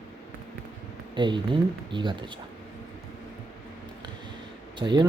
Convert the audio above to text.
A는 2가 되죠. 자, 얘는.